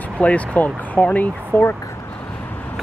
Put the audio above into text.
Place called Carney Fork.